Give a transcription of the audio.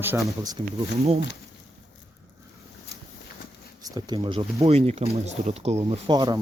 Шенговським двигуном, з такими ж отбойниками, з додатковими фарами.